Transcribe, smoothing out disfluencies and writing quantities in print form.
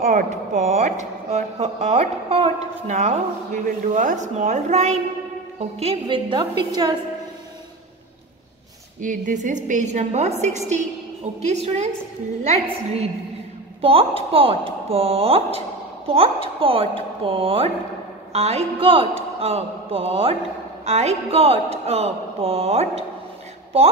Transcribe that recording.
Ot, pot or hot, hot. Now we will do a small rhyme, okay, with the pictures. This is page number 60. Okay students, let's read. Pot, pot, pot, pot, pot, pot. I got a pot, I got a pot. Pot.